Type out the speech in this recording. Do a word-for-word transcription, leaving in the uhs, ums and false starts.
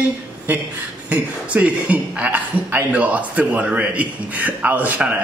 See, I, I know Austin won already. I was trying to.